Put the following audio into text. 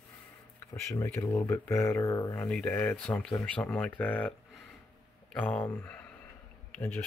If I should make it a little bit better, or I need to add something or something like that. And just